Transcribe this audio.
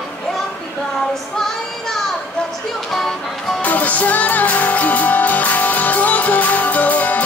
Everybody's fine.